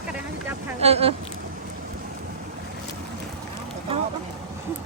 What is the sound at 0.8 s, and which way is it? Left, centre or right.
Speech, centre.